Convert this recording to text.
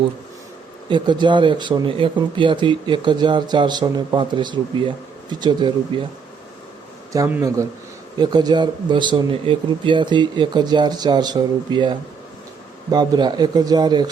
1101 રૂપિયાથી 1435 રૂપિયા 75 રૂપિયા. જામનગર 1201 રૂપિયાથી 1400 રૂપિયા. બાબરા 1100.